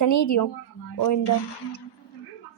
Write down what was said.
İyi diyorum oyunda.